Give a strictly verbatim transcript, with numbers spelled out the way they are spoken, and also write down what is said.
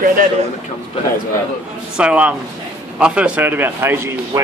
Great idea. So um, I first heard about Pagey when.